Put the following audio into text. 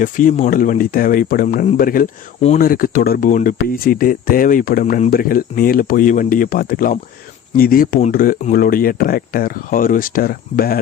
FE model வண்டி தேவைப்படும் நண்பர்கள் ஓனருக்கு தொடர்பு கொண்டு பேசிட்டு தேவைப்படும் நண்பர்கள் நேரில் போய் வண்டியை பார்த்துக்கலாம். இதே போன்று உங்களுடைய டிராக்டர், ஹார்வெஸ்டர்,